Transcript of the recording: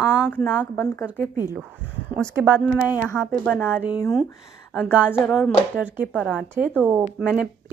आँख नाक बंद करके पी लो। उसके बाद में मैं यहाँ पे बना रही हूँ गाजर और मटर के पराठे। तो मैंने